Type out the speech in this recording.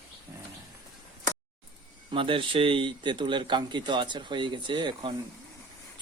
আমাদের সেই তেঁতুলের কাঙ্ক্ষিত আচার হয়ে গেছে। এখন।